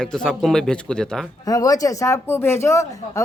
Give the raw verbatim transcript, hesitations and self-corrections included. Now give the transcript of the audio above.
एक तो सबको मैं भेज को देता। हाँ, वो साहब को भेजो।